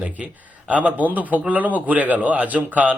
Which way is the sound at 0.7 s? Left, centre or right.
Right.